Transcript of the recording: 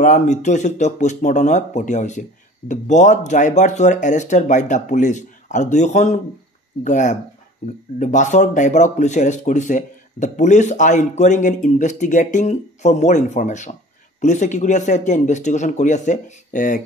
ল'ৰাৰ মৃত্যু হৈছিল, তেওঁক পোষ্টমৰ্টমত পঠিওৱা হৈছিল। The both drivers were arrested by the police. আৰু দুয়োখন বাছৰ ড্ৰাইভাৰক পুলিচে এৰেষ্ট কৰিছে। The police are inquiring and investigating for more information. পুলিচে কি কৰি আছে এতিয়া? ইনভেষ্টিগেশ্যন কৰি আছে।